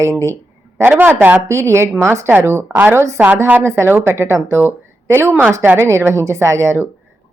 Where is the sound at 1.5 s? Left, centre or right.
Right.